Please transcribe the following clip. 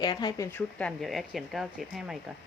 แอดให้เป็นชุดกัน เดี๋ยวแอดเขียน97ให้ใหม่ก่อน